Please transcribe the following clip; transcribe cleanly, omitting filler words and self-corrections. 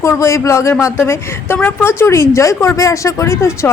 করবো এই ব্লগের মাধ্যমে। তোমরা প্রচুর এনজয় করবে আশা করি। তো।